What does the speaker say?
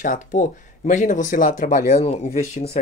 Chato. Pô, imagina você lá trabalhando, investindo.